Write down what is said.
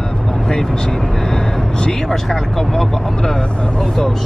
Van de omgeving zien. Zeer waarschijnlijk komen we ook wel andere auto's.